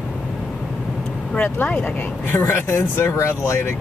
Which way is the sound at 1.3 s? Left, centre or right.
Left.